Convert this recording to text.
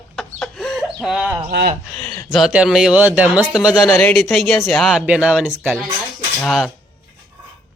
હા, જો અત્યારમાં એ બધા મસ્ત મજાના રેડી થઈ ગયા છે. હા, બેન આવવાની છે કાલે. હા.